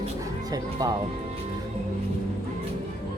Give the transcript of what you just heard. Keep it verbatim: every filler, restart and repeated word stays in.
ใช่หรือเปล่า